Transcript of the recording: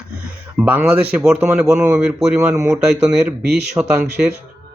বাংলাদেশে বর্তমানে বনভূমির পরিমাণ মোট আয়তনের 20 শতাংশের।